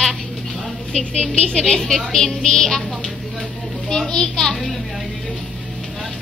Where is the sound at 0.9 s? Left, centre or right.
Left.